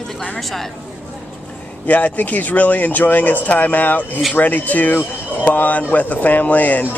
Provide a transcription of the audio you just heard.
The glamour shot. Yeah, I think he's really enjoying his time out. He's ready to bond with the family and